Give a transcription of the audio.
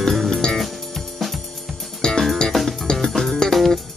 (no speech)